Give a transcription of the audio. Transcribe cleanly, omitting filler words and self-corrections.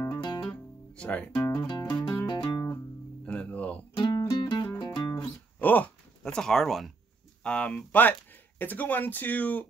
Sorry. And then the little... Oh, that's a hard one. But it's a good one to